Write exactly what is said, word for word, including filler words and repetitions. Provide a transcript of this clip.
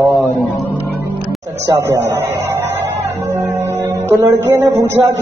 और सच्चा प्यार। तो लड़के ने पूछा।